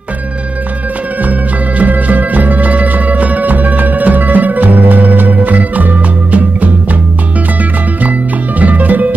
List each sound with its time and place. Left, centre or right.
1.8 s music: right
8.0 s music: right